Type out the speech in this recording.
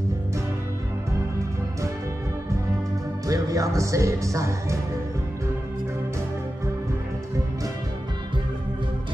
We'll be on the safe side.